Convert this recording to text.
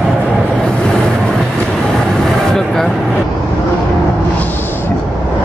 Good girl.